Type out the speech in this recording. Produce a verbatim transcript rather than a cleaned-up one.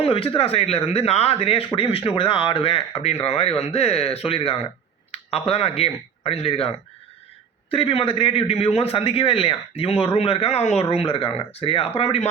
அவங்க விசித்ரா சைடில் இருந்து நான் தினேஷ் கூடயும் விஷ்ணு கூட தான் ஆடுவேன் அப்படின்ற மாதிரி வந்து சொல்லியிருக்காங்க. அப்போ தான் நான் கேம் அப்படின்னு சொல்லியிருக்காங்க. திருப்பி மற்ற கிரியேட்டிவ் டீம் இவங்க வந்து சந்திக்கவே இல்லையா. இவங்க ஒரு ரூமில் இருக்காங்க, அவங்க ஒரு ரூமில் இருக்காங்க. சரியா? அப்புறம் அப்படி.